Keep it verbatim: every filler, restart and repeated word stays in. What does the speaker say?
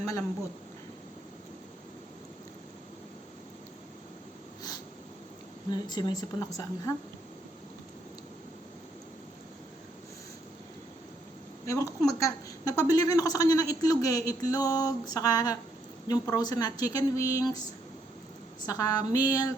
Malambot. Sinisipon ako sa anghang. Ewan ko kung magka... Nagpabili rin ako sa kanya ng itlog eh. Itlog, saka yung frozen na chicken wings, saka milk.